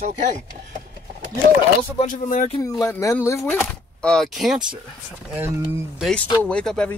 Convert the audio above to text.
Okay. You know what else a bunch of American men live with? Cancer. And they still wake up every